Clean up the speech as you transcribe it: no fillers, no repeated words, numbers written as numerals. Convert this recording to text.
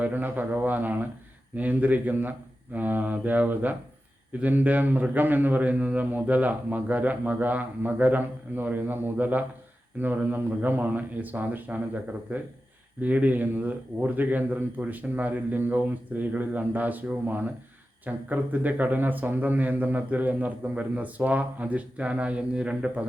വരുണ ഭഗവാനാണ് നിയന്ത്രിക്കുന്ന ദേവത. ഇതിന്റെ മൃഗം എന്ന് പറയുന്നത് മുതല, മകരം എന്ന് പറയുന്ന മുതല എന്ന് പറയുന്ന മൃഗമാണ് ഈ സ്വാധിഷ്ഠാന ചക്രത്തെ ലീഡ് ചെയ്യുന്നത്. ഊർജകേന്ദ്രൻ പുരുഷന്മാരിൽ ലിംഗവും സ്ത്രീകളിൽ അണ്ഡാശയവുമാണ്. ചക്രത്തിന്റെ ഘടന സ്വന്തം നിയന്ത്രണത്തിൽ എന്നർത്ഥം വരുന്ന സ്വ, അധിഷ്ഠാന എന്നീ രണ്ട് പദ.